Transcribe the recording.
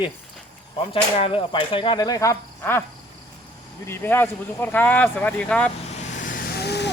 พร้อมใช้งานเลยเอาไปใช้งานได้เลยครับอ่ะ อยู่ดีไม่แห้งสุขทุกคนครับ สวัสดีครับ